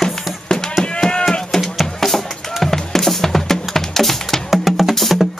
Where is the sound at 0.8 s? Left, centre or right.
Left.